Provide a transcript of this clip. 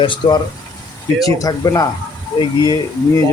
দেশ তো আর পিছিয়ে থাকবে না, এগিয়ে নিয়ে।